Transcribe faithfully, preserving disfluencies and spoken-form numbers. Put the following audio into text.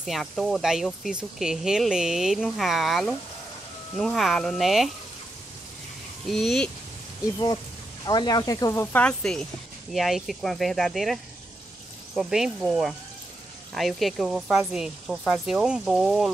Toda, aí eu fiz o quê? Relei no ralo, no ralo, né? E, e vou olhar o que é que eu vou fazer. E aí ficou uma verdadeira, ficou bem boa. Aí o que é que eu vou fazer? Vou fazer um bolo.